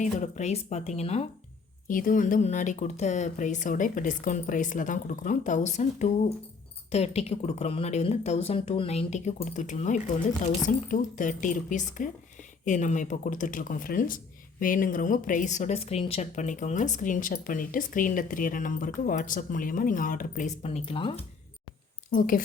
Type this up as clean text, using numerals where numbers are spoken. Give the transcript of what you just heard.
இதோட ப்ரைஸ் பார்த்தீங்கன்னா, இது வந்து முன்னாடி கொடுத்த ப்ரைஸோட இப்போ டிஸ்கவுண்ட் ப்ரைஸில் தான் கொடுக்குறோம். 1230க்கு கொடுக்குறோம். முன்னாடி வந்து 1290க்கு கொடுத்துட்ருந்தோம். இப்போ வந்து 1230 ருபீஸ்க்கு இது நம்ம இப்போ கொடுத்துட்ருக்கோம் ஃப்ரெண்ட்ஸ். வேணுங்கிறவங்க ப்ரைஸோட ஸ்க்ரீன்ஷாட் பண்ணிக்கோங்க. ஸ்க்ரீன்ஷாட் பண்ணிவிட்டு ஸ்க்ரீனில் தெரியிற நம்பருக்கு வாட்ஸ்அப் மூலியமாக நீங்கள் ஆர்டர் ப்ளேஸ் பண்ணிக்கலாம். ஓகே.